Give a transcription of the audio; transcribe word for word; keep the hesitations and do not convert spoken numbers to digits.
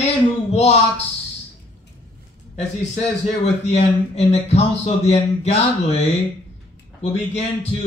Man who walks, as he says here, with the un- in the counsel of the ungodly, will begin to